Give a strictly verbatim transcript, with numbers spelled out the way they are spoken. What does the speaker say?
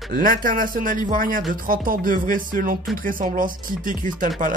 L'international ivoirien de trente ans devrait selon toute vraisemblance quitter Crystal Palace.